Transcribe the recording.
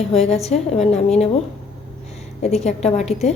হয়ে গেছে, এবার নামিয়ে নেব। এদিকে একটা বাটিতে।